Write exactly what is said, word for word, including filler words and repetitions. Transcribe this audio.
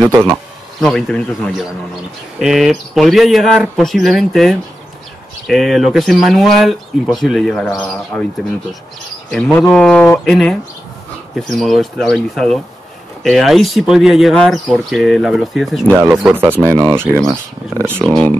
Minutos no. No, veinte minutos no llega, no, no, no. Eh, podría llegar posiblemente, eh, lo que es en manual, imposible llegar a, a veinte minutos. En modo N, que es el modo estabilizado, eh, ahí sí podría llegar porque la velocidad es Ya lo fuerzas menos y demás. Es un